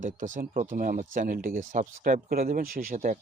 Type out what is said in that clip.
দেখতেছেন, প্রথমে আমার চ্যানেলটিকে সাবস্ক্রাইব করে দেবেন, সেই সাথে।